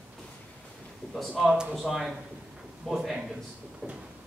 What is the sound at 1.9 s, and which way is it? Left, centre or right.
A man's voice, centre.